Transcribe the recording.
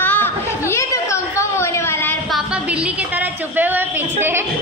हाँ, ये तो कंफर्म होने वाला है। पापा बिल्ली की तरह छुपे हुए पीछे।